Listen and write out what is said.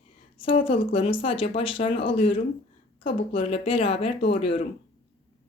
Salatalıklarımı sadece başlarını alıyorum. Kabuklarıyla beraber doğruyorum.